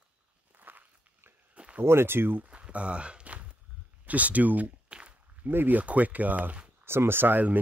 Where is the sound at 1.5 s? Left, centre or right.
Right.